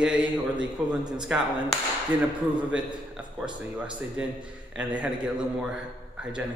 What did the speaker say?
or the equivalent in Scotland didn't approve of it. Of course, the US they didn't, and they had to get a little more hygienic.